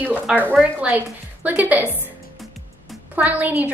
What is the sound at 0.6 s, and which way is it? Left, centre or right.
A woman's voice, centre.